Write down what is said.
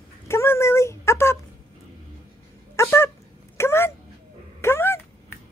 Come on, Lily. Up, up. Up, up. Come on. Come on.